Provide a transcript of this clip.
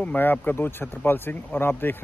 मैं आपका दोस्त छत्रपाल सिंह और आप देख रहे